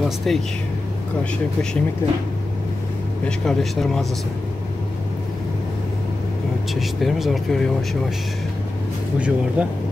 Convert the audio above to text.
Steak, Karşıyaka Şemikler, Beş Kardeşler mağazası. Evet, çeşitlerimiz artıyor yavaş yavaş bu civarda.